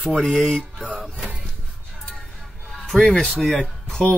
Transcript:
48. Previously, I pulled